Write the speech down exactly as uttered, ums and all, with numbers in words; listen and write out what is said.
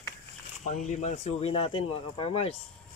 Panglimang suwi natin mga ka-farmers.